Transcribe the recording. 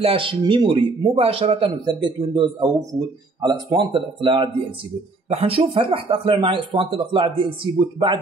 Flash memory مباشرة وثبت ويندوز أو فوت على اسطوانة الإقلاع DLC boot. رح نشوف هل رح تقلع معي اسطوانة الإقلاع DLC boot بعد.